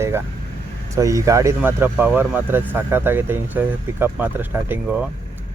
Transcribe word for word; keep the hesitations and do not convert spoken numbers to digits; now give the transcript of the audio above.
ಈಗ. ಸೊ ಈ ಗಾಡಿದು ಮಾತ್ರ ಪವರ್ ಮಾತ್ರ ಸಖತ್ತಾಗೈತೆ. ಇನ್ಶೂರೆನ್ಸ್ ಪಿಕಪ್ ಮಾತ್ರ ಸ್ಟಾರ್ಟಿಂಗು.